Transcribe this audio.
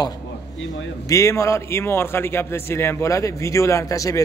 Bor. Imo ham. Bemalol imo orqali gaplashsanglar ham bo'ladi. Videolarni tashlab.